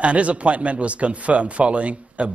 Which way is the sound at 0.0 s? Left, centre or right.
Right.